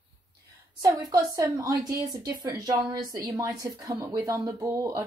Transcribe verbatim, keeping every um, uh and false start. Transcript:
So we've got some ideas of different genres that you might have come up with on the board.